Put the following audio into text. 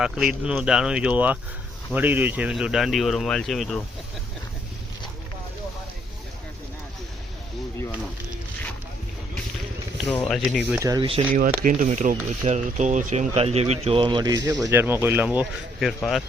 કાકડીનો દાણો જોવા મળી રહ્યો છે મિત્રો. દાંડીવાળો માલ છે મિત્રો. મિત્રો, આજની બજાર વિશેની વાત કરીએ તો મિત્રો, બજાર તો સેમ કાલ જેવી જ જોવા મળી છે. બજારમાં કોઈ લાંબો ફેરફાર.